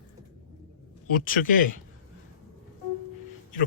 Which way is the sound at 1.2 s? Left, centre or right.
Centre.